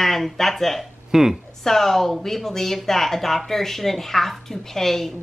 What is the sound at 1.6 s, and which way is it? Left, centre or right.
Speech, centre.